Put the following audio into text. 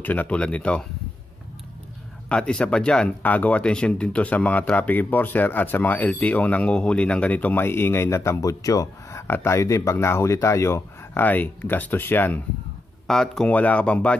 Na tulad nito. At isa pa dyan, agaw atensyon din to sa mga traffic enforcer at sa mga LTO nanguhuli ng ganitong maiingay na tambutso. At tayo din, pag nahuli tayo, ay gastos yan. At kung wala ka pang budget,